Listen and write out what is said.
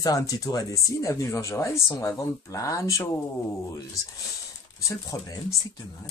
Faire un petit tour à Décines, avenue Jean Jaurès, on va vendre plein de choses. Le seul problème, c'est que demain,